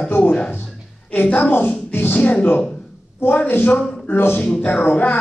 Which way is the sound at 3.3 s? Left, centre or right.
Left.